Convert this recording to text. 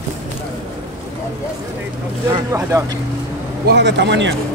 واحدة. واحدة 8.